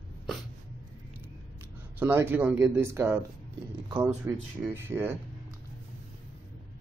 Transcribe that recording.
So now you click on get this card, it comes with you here.